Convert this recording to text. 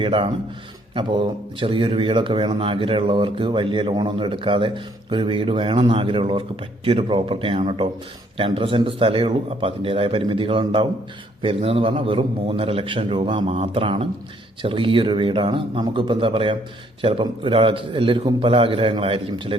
വീടാണ്. അപ്പോൾ ചെറിയൊരു വീടൊക്കെ വേണമെന്ന് ആഗ്രഹമുള്ളവർക്ക്, വലിയ ലോണൊന്നും എടുക്കാതെ ഒരു വീട് വേണമെന്ന് ആഗ്രഹമുള്ളവർക്ക് പറ്റിയൊരു പ്രോപ്പർട്ടിയാണ് കേട്ടോ. 2.5 സെൻറ്റ് സ്ഥലമേ ഉള്ളൂ. അപ്പോൾ അതിന്റേതായ പരിമിതികളുണ്ടാവും. വരുന്നതെന്ന് പറഞ്ഞാൽ വെറും 3.5 ലക്ഷം രൂപ മാത്രമാണ്. ചെറിയൊരു വീടാണ്. നമുക്കിപ്പോൾ എന്താ പറയുക, ചിലപ്പം എല്ലാവർക്കും പല ആഗ്രഹങ്ങളായിരിക്കും. ചില.